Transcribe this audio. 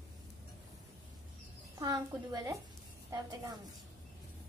පාන් කුඩු වල රැවට ගමු.